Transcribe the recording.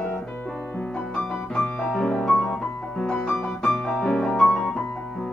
(no speech)